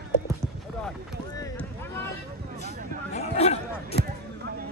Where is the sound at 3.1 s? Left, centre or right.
Centre.